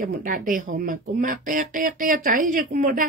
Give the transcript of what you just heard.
Coj mus da dej haus mas kuv mas qia qia qia tsam ib ntsis kuv mus da.